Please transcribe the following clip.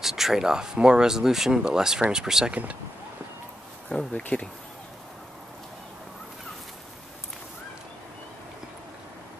It's a trade-off. More resolution, but less frames per second. Oh, the kitty.